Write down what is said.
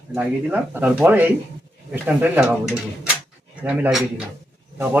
লাগিয়ে দিলাম। তারপর এই স্ট্যান্ডটাই লাগাবো। দেখুন, এই আমি লাগিয়ে দিলাম। তারপর।